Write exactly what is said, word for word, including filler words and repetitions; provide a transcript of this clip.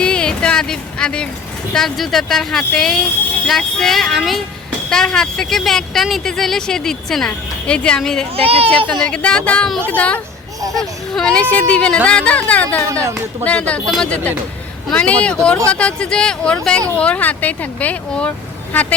এই তো আদিব আদিব তার জুতা তার হাতেই রাখছে। আমি তার হাত থেকে ব্যাগটা নিতে চাইলে সে দিচ্ছে না। এই যে আমি দেখাচ্ছি আপনাদেরকে, দাও দাও আমাকে দাও, মানে সে দিবে না। দাঁড়া দাঁড়া দাঁড়া দাঁড়া দাঁড়া দাঁড়া, তোমার জুতা। মানে ওর কথা হচ্ছে যে ওর ব্যাগ ওর হাতেই থাকবে, ওর হাতে।